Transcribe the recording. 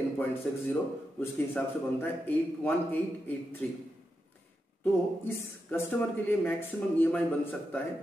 10.60, उसके हिसाब से बनता है 81883। तो इस कस्टमर के लिए मैक्सिमम ईएमआई बन सकता है।